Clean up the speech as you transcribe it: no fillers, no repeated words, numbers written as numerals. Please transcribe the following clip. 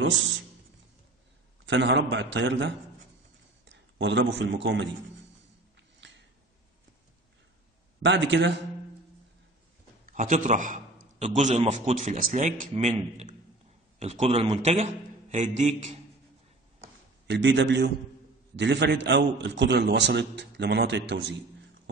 Loss، فأنا هربع التيار ده واضربه في المقاومة دي. بعد كده هتطرح الجزء المفقود في الأسلاك من القدرة المنتجة، هيديك ال PW delivered أو القدرة اللي وصلت لمناطق التوزيع.